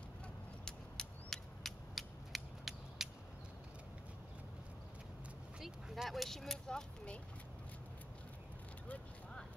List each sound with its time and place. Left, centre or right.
0.7 s mechanisms: centre
5.6 s speech: centre
8.8 s vehicle: centre